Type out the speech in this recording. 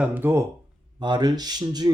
사람도 말을 신중히.